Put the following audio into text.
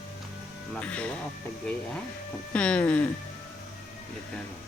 Matuwa o tagay ah.